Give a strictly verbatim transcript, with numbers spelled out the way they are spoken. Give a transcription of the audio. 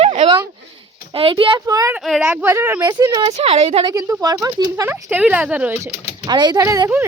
এবং ATR four rack বাজানোর machine রয়েছে। আর এই ধারে কিন্তু পরপর তিনখানা স্টেবিলাইজার রয়েছে। আর এই ধারে দেখুন।